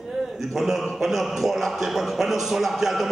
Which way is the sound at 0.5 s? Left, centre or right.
Centre.